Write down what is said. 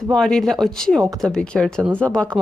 İtibariyle açı yok tabii ki haritanıza bakmak.